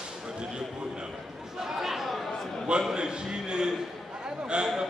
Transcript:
Ba ta je ko ina ba. Wannan shine 'ya'yan.